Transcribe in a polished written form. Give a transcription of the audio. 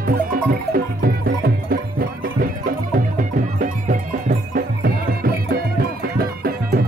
(no speech)